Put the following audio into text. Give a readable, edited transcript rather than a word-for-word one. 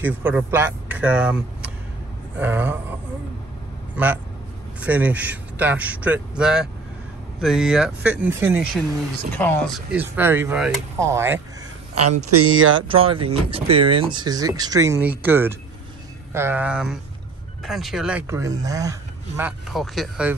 You've got a black matte finish dash strip there. The fit and finish in these cars is very, very high, and the driving experience is extremely good. Plenty of legroom there, mat pocket over.